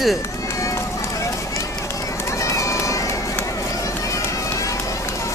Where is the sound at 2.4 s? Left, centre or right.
Left.